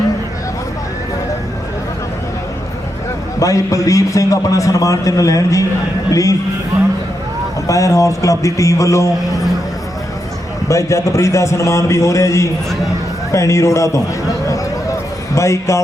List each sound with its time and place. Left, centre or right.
3.4 s a man's voice: left
7.7 s a man's voice: left
10.7 s a man's voice: left
14.4 s a sound: left
15.4 s a man's voice: left